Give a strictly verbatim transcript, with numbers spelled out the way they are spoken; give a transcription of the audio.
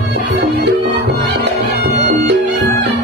(no speech)